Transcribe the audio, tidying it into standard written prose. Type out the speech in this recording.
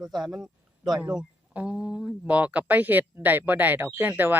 รสชาติมันด้อยลง อ๋อ บอกก็ไปเฮ็ดได้บ่ได้ดอก เพียงแต่ว่า